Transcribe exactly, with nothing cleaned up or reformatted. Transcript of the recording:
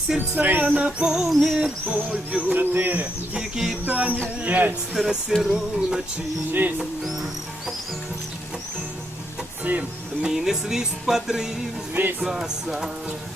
Сердца наполнит болью Чотири. Дикий танец П'ять. Трассеров ночи. Шість. Сім. Мины, свист, подрыв Вісім. Фугаса.